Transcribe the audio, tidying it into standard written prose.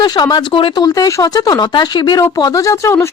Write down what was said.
সমাজ গড়ে তুলতে সচেতনতা শিবির ও পদযাত্রা।